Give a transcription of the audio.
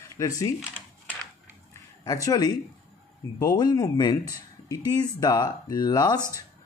Let's see. Actually, bowel movement, it is the last